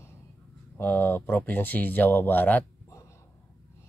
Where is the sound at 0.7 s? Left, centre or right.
Left.